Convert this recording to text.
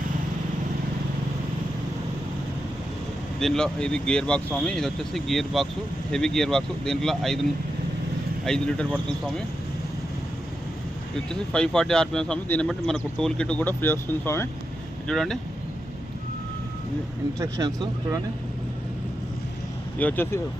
దీనిలో ఇది gear box స్వామి. ఇది వచ్చేసి gear box, heavy gear box. దీంట్లో 5 లీటర్ పడుతుంది స్వామి. ఇది వచ్చేసి 540 RPM స్వామి. దీన్ని బట్టి మనకు టూల్ కిట్ కూడా ఫ్రీ వస్తుంది స్వామి. ఇది చూడండి, ఇన్స్ట్రక్షన్స్ చూడండి. ఇది వచ్చేసి.